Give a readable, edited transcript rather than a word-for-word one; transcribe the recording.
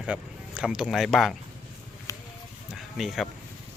ครับทำตรงไหนบ้าง นะนี่ครับ